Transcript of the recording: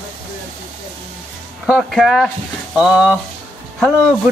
Okay. Hello, good.